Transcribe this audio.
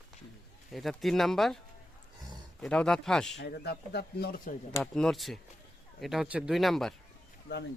এটা 3 নাম্বার, এটাও দাঁত ফাঁস। এটা দাঁত নড়ছে, এটা। দাঁত নড়ছে। এটা হচ্ছে 2 নাম্বার। রানিং।